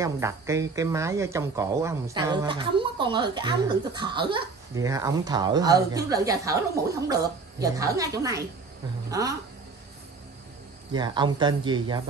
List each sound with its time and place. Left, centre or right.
0.0 s speech: centre
10.9 s speech: centre